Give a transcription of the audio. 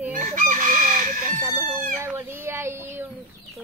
Eso, como dijo Eric, pues estamos en un nuevo día y un